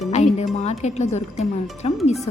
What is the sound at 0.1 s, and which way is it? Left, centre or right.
Music, left.